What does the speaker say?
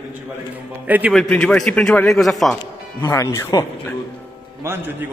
È tipo il principale, sì, principale, lei cosa fa? Mangio. Mangio e dico.